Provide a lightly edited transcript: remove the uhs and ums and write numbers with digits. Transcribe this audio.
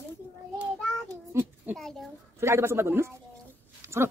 फेरि आइतबार सोमबार भनिदिनुहोस्। छोरो।